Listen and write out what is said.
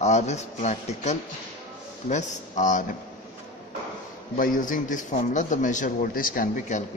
RS practical plus Rm. By using this formula, the measured voltage can be calculated.